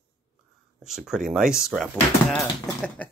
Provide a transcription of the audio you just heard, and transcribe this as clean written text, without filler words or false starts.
Actually, pretty nice scrapbook.